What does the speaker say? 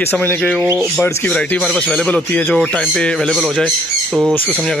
ये समझ लें कि वो बर्ड्स की वैरायटी हमारे पास अवेलेबल होती है, जो टाइम पे अवेलेबल हो जाए तो उसको समझा।